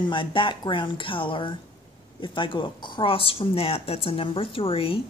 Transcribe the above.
My background color, if I go across from that, that's a number 3.